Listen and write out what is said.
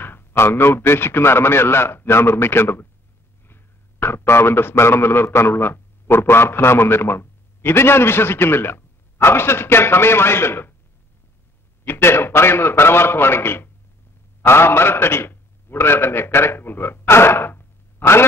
അങ്ങ് ഉദ്ദേശിക്കുന്ന അരമനയല്ല ഞാൻ നിർമ്മിക്കേണ്ടത്. കർത്താവിന്റെ സ്മരണ നിലനിർത്താനുള്ള ഒരു പ്രാർത്ഥനാ മന്ദിരമാണ്. ഇത് ഞാൻ വിശ്വസിക്കുന്നില്ല. അവിശ്വസിക്കാൻ സമയമായില്ലല്ലോ. ഇദ്ദേഹം പറയുന്നത് പരമാർത്ഥമാണെങ്കിൽ ആ മരത്തടി ഉടനെ തന്നെ കരയ്ക്ക് കൊണ്ടുവരണം.